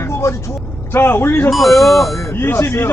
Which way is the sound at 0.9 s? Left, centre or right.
Left.